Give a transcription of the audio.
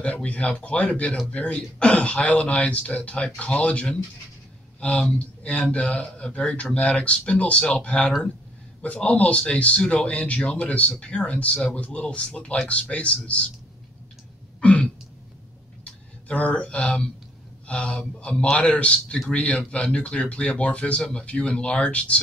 That we have quite a bit of very hyalinized type collagen and a very dramatic spindle cell pattern with almost a pseudo-angiomatous appearance with little slit-like spaces. There are a modest degree of nuclear pleomorphism, a few enlarged